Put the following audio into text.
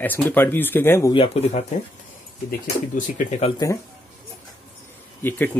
Assembly part भी use किए गए हैं, वो भी आपको दिखाते हैं। ये देखिए, इसकी दूसरी किट निकालते हैं। ये किट।